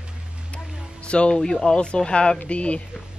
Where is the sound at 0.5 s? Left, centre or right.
Left.